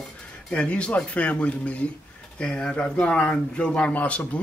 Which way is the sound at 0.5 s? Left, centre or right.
Centre.